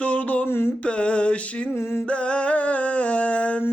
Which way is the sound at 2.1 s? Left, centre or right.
Left.